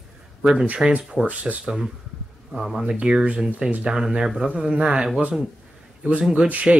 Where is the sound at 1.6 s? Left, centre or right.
Centre.